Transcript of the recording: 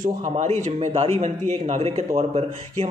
तो हमारी जिम्मेदारी बनती है एक नागरिक के तौर पर कि हम।